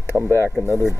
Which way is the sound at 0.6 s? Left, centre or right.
Left.